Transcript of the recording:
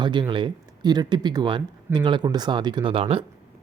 ഭാഗ്യങ്ങളെ ഇരട്ടിപ്പിക്കുവാൻ നിങ്ങളെക്കൊണ്ട് സാധിക്കുന്നതാണ്.